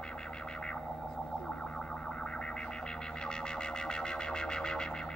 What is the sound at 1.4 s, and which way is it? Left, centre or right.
Music, centre.